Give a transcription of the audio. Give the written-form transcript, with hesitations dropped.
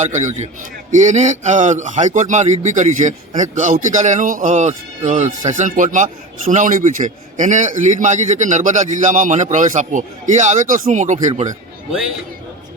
કર્યો છે. એને હાઈકોર્ટમાં રીટ બી કરી છે અને આવતીકાલે એનું સેશન કોર્ટમાં સુનાવણી બી છે. એને લીડ માગી છે કે નર્મદા જિલ્લામાં મને પ્રવેશ આપવો. એ આવે તો શું મોટો ફેર પડે? ભાઈ.